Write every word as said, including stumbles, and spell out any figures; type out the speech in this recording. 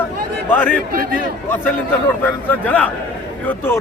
ಭಾರಿ ಪ್ರೀತಿ ವಾತ್ಸಲ್ಯದಿಂದ ನೋಡ್ತಾ ಇರೋಂಥ ಜನ ಇವತ್ತು.